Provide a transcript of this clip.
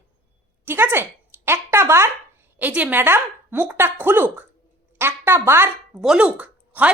ঠিক আছে? একটা বার এই যে ম্যাডাম মুখটা খুলুক, একটা বার বলুক, হয়।